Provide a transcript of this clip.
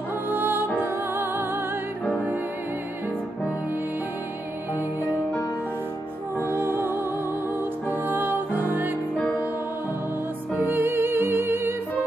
Abide with me. Hold thou thy cross before.